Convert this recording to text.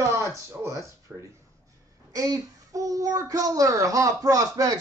Got, oh, that's pretty. A 4-color Hot Prospects.